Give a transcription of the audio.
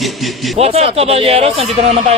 What's up, kabalyeros? Nandito na naman tayo.